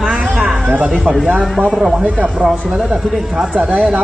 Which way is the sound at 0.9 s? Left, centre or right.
Centre.